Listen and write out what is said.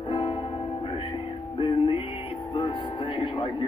What is she? Beneath the stain. She's right here.